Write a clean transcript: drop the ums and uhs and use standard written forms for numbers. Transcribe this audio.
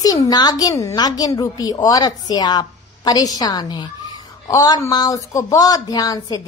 किसी नागिन रूपी औरत से आप परेशान हैं और माँ उसको बहुत ध्यान से।